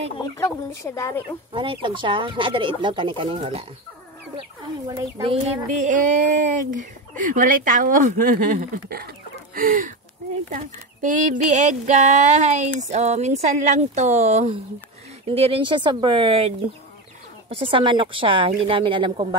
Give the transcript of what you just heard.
Itlog ni siya dari oh. Ano itlog siya? Naa diri itlog kani kani wala. Ay, walay tao. Baby egg. Walay tao. Walay tao. Baby egg, guys. Oh, minsan lang to. Hindi rin siya sa bird. Basta sa manok siya. Hindi namin alam kung